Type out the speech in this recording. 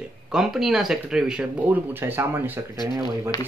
કંપનીના સેક્રેટરી વિશે બહુ જ પૂછાય, સામાન્ય સેક્રેટરી અને વહીવટી.